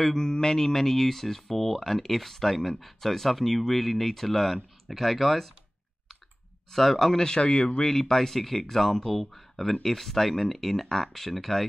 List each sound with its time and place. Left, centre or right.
0.1 s speech: left
0.6 s speech: centre
6.7 s speech: centre
7.9 s speech: centre